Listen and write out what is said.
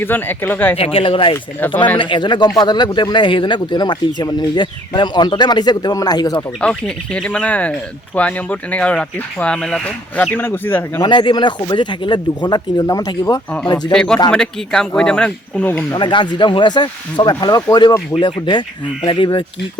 কেইজন একেলগে আহিছে মানে? একেলগতে আহিছে। বৰ্তমান মানে এজনে গম পোৱা যালে গোটেই মানে সেইজনে গোটেইজনক মাতি দিছে, মানে নিজে মানে অন্ততে মাতিছে, গোটেই মানে আহি গৈছে অট'মেটিক। আৰু সিহঁতি মানে থোৱা নিয়মবোৰ তেনেকৈ, আৰু ৰাতি খোৱা মেলাটো ৰাতি মানে গুচি যায় চাগে ন? মানে এতিয়া মানে খুব বেছি থাকিলে 2 ঘণ্টা 3 ঘণ্টামান থাকিব। মানে যিদম সেইকণ সময়তে কি কাম কৰি দিয়ে মানে কোনো গম নাপায়। মানে গাঁৱত যিদম হৈ আছে চব এফালৰ পৰা কৈ দিব ভুলে শুধে, মানে এতিয়া কি।